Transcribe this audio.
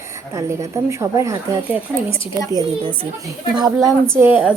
তার লেগে তো আমি সবার হাতে হাতে এখন মিষ্টিটা দিয়ে দিতেছি। ভাবলাম যে।